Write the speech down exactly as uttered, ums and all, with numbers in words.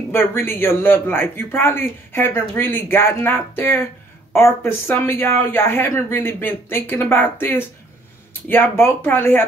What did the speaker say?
But really your love life. You probably haven't really gotten out there. Or for some of y'all, y'all haven't really been thinking about this. Y'all both probably have.